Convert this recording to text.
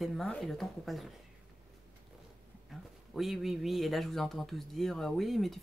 Main et le temps qu'on passe dessus. Hein? Oui, oui, oui. Et là, je vous entends tous dire, oui, mais tu